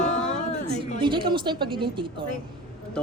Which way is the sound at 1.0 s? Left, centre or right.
Centre.